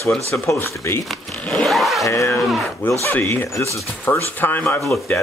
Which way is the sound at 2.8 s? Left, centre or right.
Left.